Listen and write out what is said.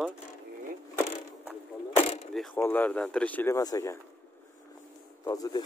Dehqonlardan tirikchilik emas ekan. Toza.